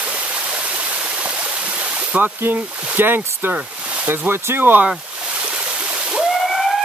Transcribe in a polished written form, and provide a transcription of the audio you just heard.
Fucking gangster is what you are.